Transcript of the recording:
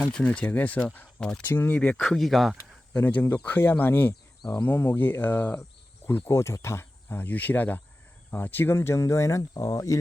한순을 제거해서 직립의 크기가 어느 정도 커야만이 묘목이 굵고 좋다, 유실하다. 지금 정도에는